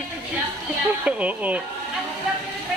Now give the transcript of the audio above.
Oo.